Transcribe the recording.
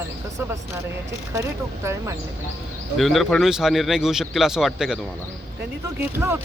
आहे, कसं बसणार आहे, याचे खरे ठोकताळे मांडले पाहिजे. देवेंद्र फडणवीस हा निर्णय घेऊ शकतील असं वाटतंय का तुम्हाला? त्यांनी तो घेतला होता.